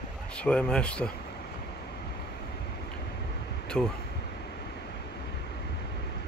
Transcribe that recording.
Svoje mesto tu.